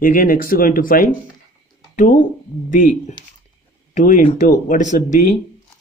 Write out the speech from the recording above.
Again next going to find 2b, 2 into what is the b?